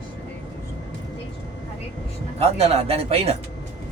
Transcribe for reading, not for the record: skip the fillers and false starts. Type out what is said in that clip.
కాదు నాన్న, దానిపైన.